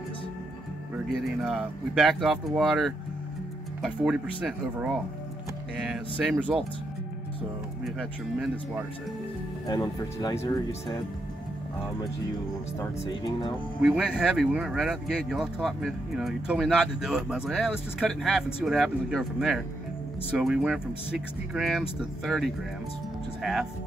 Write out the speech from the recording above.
We're getting, we backed off the water by 40% overall, and same results. So we've had tremendous water savings. And on fertilizer, you said, how much do you start saving now? We went heavy. We went right out the gate. Y'all taught me, you know, you told me not to do it, but I was like, yeah, let's just cut it in half and see what happens and go from there. So we went from 60 grams to 30 grams, which is half.